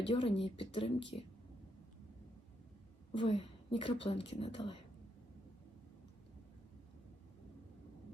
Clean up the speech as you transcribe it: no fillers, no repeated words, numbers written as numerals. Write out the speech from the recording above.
Підбадьорення і підтримки ви ні краплинки не дали.